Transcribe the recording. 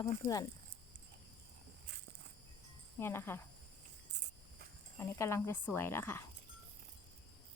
เพื่อนๆ เนี่ยนะคะ อันนี้กำลังจะสวยแล้วค่ะ